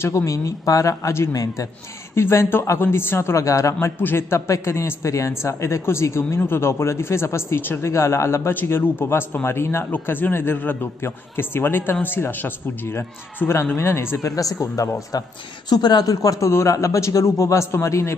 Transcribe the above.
Giacomini para agilmente. Il vento ha condizionato la gara, ma il Pucetta pecca di inesperienza ed è così che un minuto dopo la difesa pasticcia regala alla Bacigalupo Vasto Marina l'occasione del raddoppio, che Stivaletta non si lascia sfuggire, superando Milanese per la seconda volta. Superato il quarto d'ora, la Bacigalupo Vasto Marina e